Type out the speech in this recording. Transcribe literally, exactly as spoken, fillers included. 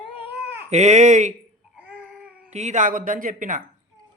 ఏయ్, టీ తాగొద్దని చెప్పిన.